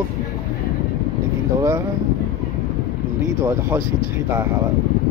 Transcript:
你見到啦，呢度就開始起大廈啦。